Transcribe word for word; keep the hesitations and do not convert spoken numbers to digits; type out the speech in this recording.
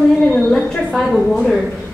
In and electrify the water.